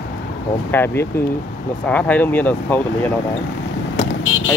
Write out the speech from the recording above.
ព្រមកែបវាគឺនៅស្អាតហើយនឹងមានសភៅធានានៅដែរ។